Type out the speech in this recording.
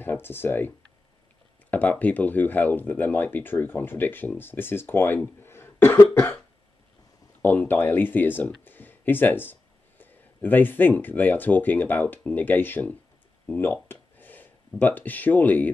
Had to say about people who held that there might be true contradictions. This is Quine on dialetheism. He says, they think they are talking about negation, not. But surely